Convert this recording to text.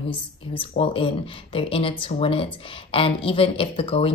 who's all in. They're in it to win it. And even if the going